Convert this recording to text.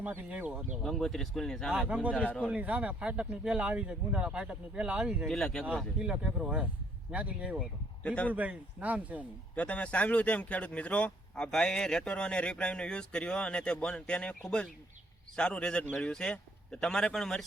માંથી લઈ આવ્યો હતો દવા. ગંગોત્રી સ્કૂલની સામે. હા, ગંગોત્રી ગુંદાળા રોડ. સ્કૂલની સામે ફાટકની પેલા આવી જાય, ગુંદાળા ફાટકની પેલા આવી જાય. હા, તિલક એગ્રો છે. તિલક એગ્રો હે, ત્યાંથી લઈ આવ્યો હતો. વિપુલભાઈ નામ છે એનું. તો તમે સાંભળ્યું તેમ ખેડૂત મિત્રો, આ ભાઈએ રેટોરો અને રિપ્રાઇમનો યુઝ કર્યો અને તેને ખૂબ જ સારું રિઝલ્ટ મળ્યું છે. તો તમારે પણ.